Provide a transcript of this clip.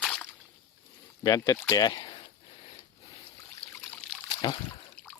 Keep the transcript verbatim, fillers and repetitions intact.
แบนแต่แต่ เอา